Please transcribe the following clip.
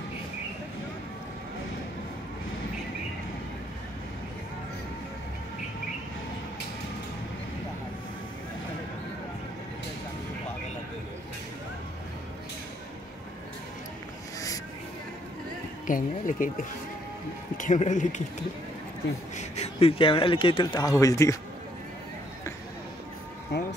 Camera लेके अइतै, camera लेके अइतै, camera लेके अइतै तऽ हो जतियो। हाँ।